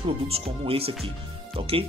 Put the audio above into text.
Produtos como esse aqui, tá ok?